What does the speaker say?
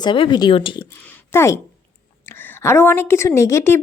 যাবে ভিডিওটি। তাই আরও অনেক কিছু নেগেটিভ।